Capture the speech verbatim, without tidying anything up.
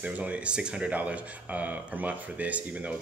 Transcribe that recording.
There was only six hundred dollars uh, per month for this, even though